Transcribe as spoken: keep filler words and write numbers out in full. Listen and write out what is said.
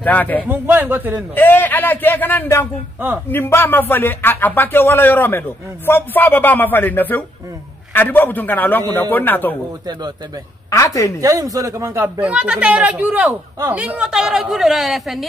Tɛ. Mun kuma in ko telen nɔ. Ee Ala k'e kana nin dan kun. Nin ba ma falen a ba kɛ wala yɔrɔ mɛn do. Fo fo a ba ba ma falen na fewu. A di bɔ butun ka na lɔn kunna ko natɔ wo. O tɛ bɛn, o tɛ bɛn. A tɛ nin. Cɛ ni muso de ka man ka bɛn. Ŋɔtɔ tɛ yɔrɔ juru o. Ni ŋɔtɔ yɔrɔ juru yɛrɛ yɛrɛ fɛ.